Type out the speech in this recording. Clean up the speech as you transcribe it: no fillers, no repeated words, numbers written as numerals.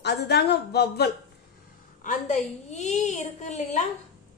அதுதாங்க வவ்வல். அந்த ஈ இருக்கு இல்லைங்களா?